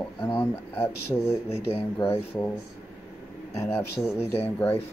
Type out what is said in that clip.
And I'm absolutely damn grateful and absolutely damn grateful.